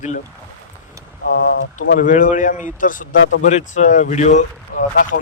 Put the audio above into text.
दिलं. तुम्हाला वेळोवेळी आम्ही इतर सुद्धा आता बरेच व्हिडिओ दाखवणार.